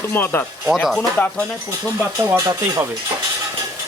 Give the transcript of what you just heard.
অদাঁত। অদাঁত। এখনো দাঁত হয় নাই, প্রথম বাচ্চা অদাঁতেই হবে।